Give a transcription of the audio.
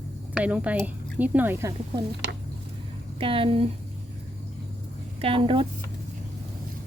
ใส่ลงไปนิดหน่อยค่ะทุกคน การรด